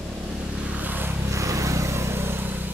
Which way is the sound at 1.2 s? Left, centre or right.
Right.